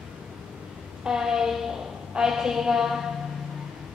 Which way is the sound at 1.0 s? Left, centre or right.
Centre.